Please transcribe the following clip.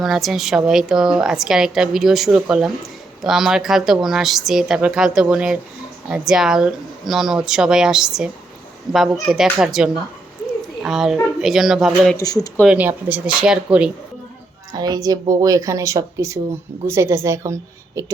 কেমন আছেন সবাই? তো আজকে আর একটা ভিডিও শুরু করলাম। তো আমার খালতো বোন আসছে, তারপর খালতো বোনের জাল ননদ সবাই আসছে বাবুকে দেখার জন্য। আর এই জন্য ভাবলাম একটু শ্যুট করে নিই, আপনাদের সাথে শেয়ার করি। আর এই যে বউ এখানে সব কিছু গুছাইতেছে এখন একটু।